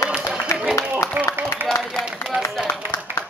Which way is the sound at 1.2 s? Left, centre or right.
Right.